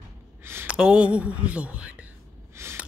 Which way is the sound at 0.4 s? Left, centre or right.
Right.